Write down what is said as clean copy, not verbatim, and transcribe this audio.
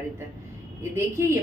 ये देखिए, ये।